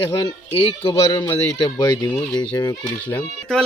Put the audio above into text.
এখন এই কভারের মাঝে এটা বয় দিমু, যে হিসাবে খুলিছিলাম।